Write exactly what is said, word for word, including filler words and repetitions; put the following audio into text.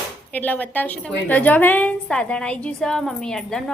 એટલે બતાવશું તમને. તો જો ફ્રેન્ડ, સાધન આવી ગયું છે. મમ્મી અડધા.